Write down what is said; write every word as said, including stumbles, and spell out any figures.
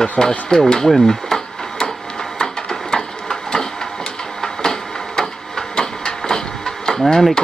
So I still win. My only